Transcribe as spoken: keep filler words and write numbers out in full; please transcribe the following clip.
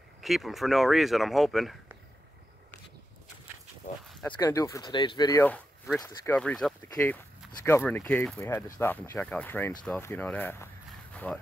Keep them for no reason, I'm hoping. But that's gonna do it for today's video. Rich Discoveries up at the Cape, discovering the Cape. We had to stop and check out train stuff, you know that. But